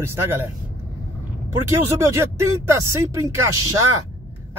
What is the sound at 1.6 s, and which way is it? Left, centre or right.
Speech, centre.